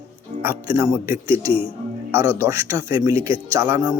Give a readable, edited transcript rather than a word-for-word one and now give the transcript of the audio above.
আপনি নামক ব্যক্তিটি আরও 10টা ফ্যামিলিকে চালানো।